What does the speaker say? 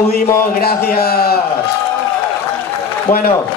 Aplaudimos, gracias. Bueno.